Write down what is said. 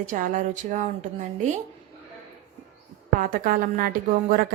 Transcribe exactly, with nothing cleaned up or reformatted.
చాలా రుచిగా ఉంటుందండి. పాతకాలం నాటి గోంగూర.